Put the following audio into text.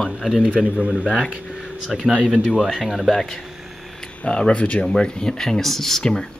I didn't leave any room in the back, so I cannot even do a hang on the back refugium where I can hang a skimmer.